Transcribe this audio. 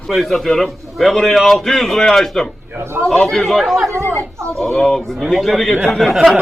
Lirayı satıyorum ve burayı 600 liraya açtım. 600 lira. Allah, minikleri getirdim.